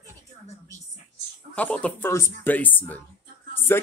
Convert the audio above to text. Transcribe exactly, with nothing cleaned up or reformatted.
How about the first baseman? Second.